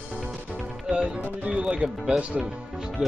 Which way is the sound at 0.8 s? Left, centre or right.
Centre.